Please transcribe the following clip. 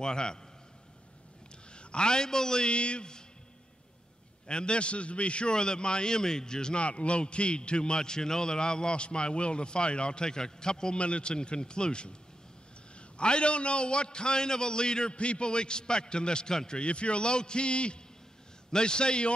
What happened? I believe, and this is to be sure that my image is not low-keyed too much, you know, that I've lost my will to fight. I'll take a couple minutes in conclusion. I don't know what kind of a leader people expect in this country. If you're low-key, they say you